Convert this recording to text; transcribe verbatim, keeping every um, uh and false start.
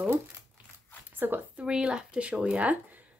So I've got three left to show you.